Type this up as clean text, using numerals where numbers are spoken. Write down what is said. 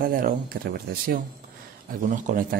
De Aarón que reverdeció. Algunos conectan.